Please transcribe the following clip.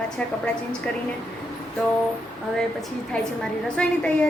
પાછા કપડાં ચેન્જ કરીને. તો હવે પછી થાય છે મારી રસોઈની તૈયારી.